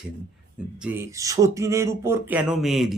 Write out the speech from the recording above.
যে সতীনের উপর কেন মেয়ে।